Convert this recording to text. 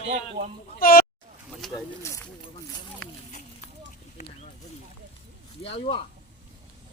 เดี๋ยวอยู่อ่ะ